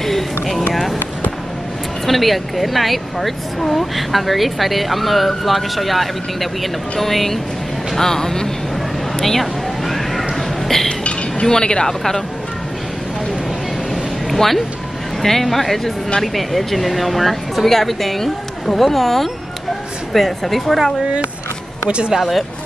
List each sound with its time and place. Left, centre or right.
0.0 s a sound: centre
2.0 s speech: centre
9.2 s a sound: centre
10.7 s speech: centre
11.4 s speech: left
14.3 s speech: centre
21.8 s speech: right